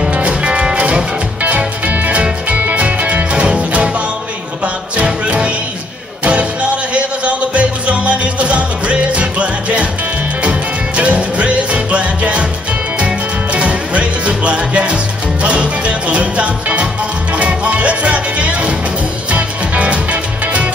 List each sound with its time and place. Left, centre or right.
0.1 s music: right
3.4 s music: right
5.0 s music: right
11.0 s music: right